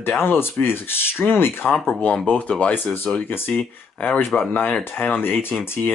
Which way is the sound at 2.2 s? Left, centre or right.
Left.